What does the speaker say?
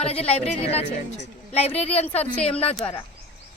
અમારા જે લાઇબ્રેરીના છે, લાઇબ્રેરિયન સર છે, એમના દ્વારા.